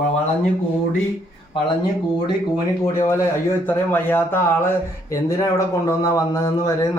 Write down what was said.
വളഞ്ഞു കൂടി കൂനി കൂടിയ പോലെ, അയ്യോ ഇത്രയും വയ്യാത്ത ആള് എന്തിനാ ഇവിടെ കൊണ്ടുവന്നാ വന്നതെന്ന് വരെ.